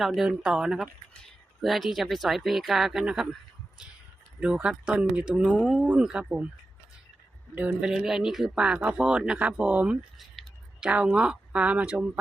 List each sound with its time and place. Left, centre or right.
0.0 s speech: centre
4.6 s speech: centre
5.5 s speech: centre
7.5 s speech: centre
7.9 s speech: centre